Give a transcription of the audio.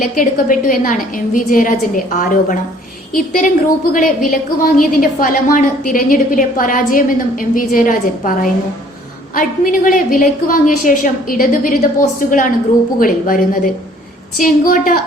വിലക്കെടുക്കപ്പെട്ടു എന്നാണ് MV ജയരാജന്റെ ആരോപണം. ഇത്തരം ഗ്രൂപ്പുകളെ വിലക്ക് വാങ്ങിയതിന്റെ ഫലമാണ് തിരഞ്ഞെടുപ്പിലെ പരാജയമെന്നും MV Jayarajan പറയുന്നു. അഡ്മിനുകളെ വിലക്ക് വാങ്ങിയ ശേഷം ഇടതുവിരുദ്ധ പോസ്റ്റുകളാണ് ഗ്രൂപ്പുകളിൽ വരുന്നത്. ചെങ്കോട്ട,